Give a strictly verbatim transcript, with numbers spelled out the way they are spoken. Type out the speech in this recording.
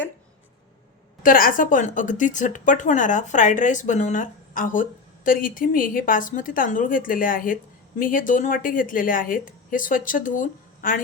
तर आज आपण अगदी झटपट होणारा फ्राईड राईस बनवणार आहोत. तर इथे मी हे बासमती तांदूळ घेतलेले आहेत. मी हे दोन वाटी घेतलेले आहेत. हे स्वच्छ धुवून आणि.